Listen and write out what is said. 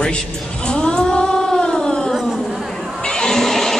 Oh.